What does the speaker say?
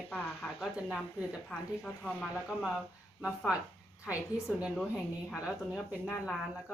ป่าค่ะ ก็จะนำผลิตภัณฑ์ที่เขาทอมาแล้วก็มาฝากไข่ที่ศูนย์เรียนรู้แห่งนี้ค่ะ แล้วตรงนี้ก็เป็นหน้าร้านแล้วก็